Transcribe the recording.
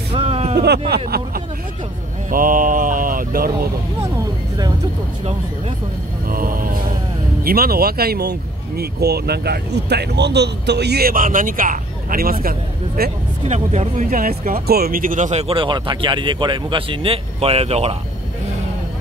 で乗る気がなくなっちゃうんですよね。ああ、なるほど。今の時代はちょっと違うんですよね、そういうの。今の若いもんにこうなんか訴えるもんといえば何かありますか？え、好きなことやるといいんじゃないですか。これ見てください。これほら竹槍で、これ昔ね、これでほら。